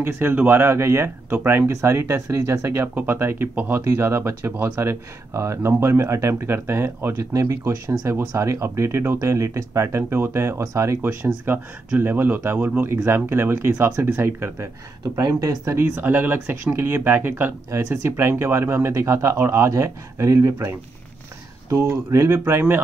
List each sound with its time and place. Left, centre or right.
0.0 s speech: right
1.3 s speech: right
1.7 s speech: right
2.9 s speech: right
7.3 s speech: right
11.5 s speech: right
12.8 s speech: right
15.1 s speech: right
15.7 s speech: right
17.6 s speech: right
21.7 s speech: right